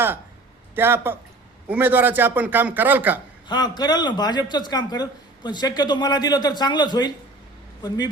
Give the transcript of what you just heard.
त्या उमेदवाराचे आपण काम कराल का? हां, करल ना, भाजपचंच काम करल, पण शक्यतो मला दिलं तर चांगलंच होईल, पण मी.